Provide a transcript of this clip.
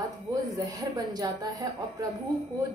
वो जहर बन जाता है और प्रभु को।